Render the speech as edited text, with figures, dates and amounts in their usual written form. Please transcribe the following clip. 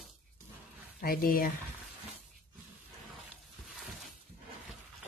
idea.